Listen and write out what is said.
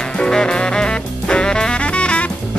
(no speech)